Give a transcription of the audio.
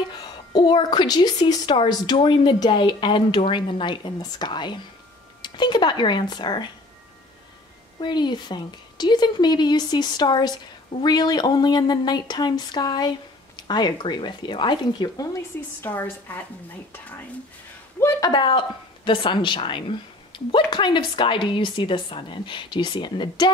Or could you see stars during the day and during the night in the sky? Think about your answer. Where do you think? Do you think maybe you see stars really only in the nighttime sky? I agree with you. I think you only see stars at nighttime. What about the sunshine? What kind of sky do you see the sun in? Do you see it in the day?